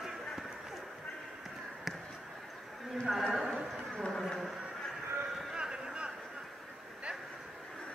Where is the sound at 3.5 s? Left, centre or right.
Centre.